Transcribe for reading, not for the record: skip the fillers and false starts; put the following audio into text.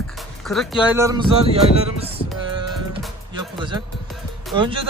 Kırık yaylarımız var. Yaylarımız yapılacak. Önceden